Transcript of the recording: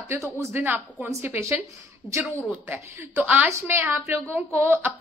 हो तो उस दिन आपको कॉन्स्टिपेशन जरूर होता है। तो आज मैं आप लोगों को।